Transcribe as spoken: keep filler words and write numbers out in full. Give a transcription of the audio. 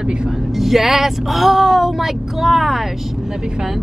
That'd be fun. Yes. Oh my gosh. That'd be fun.